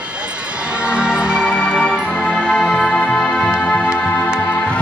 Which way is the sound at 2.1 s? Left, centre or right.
Centre.